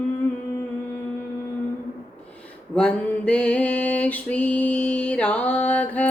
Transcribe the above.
Vande Shri.